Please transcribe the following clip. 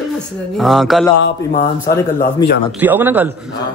हाँ, कल आप, ईमान, सारे कल लाजमी जाना। तुम आओगे ना कल?